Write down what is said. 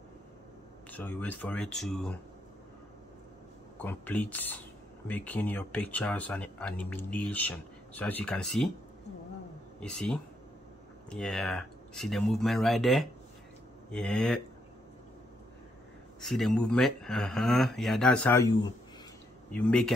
So you wait for it to complete making your pictures and animation. So as you can see, you see, yeah, see the movement right there? Yeah, see the movement? Yeah, that's how you make.